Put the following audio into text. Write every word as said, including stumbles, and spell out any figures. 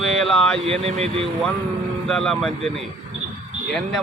వేల ఎనిమిది వందల మందిని ఎన్.